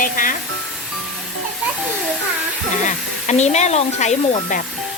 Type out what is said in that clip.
คะ ก็สีค่ะ อันนี้แม่ลองใช้โหมดแบบ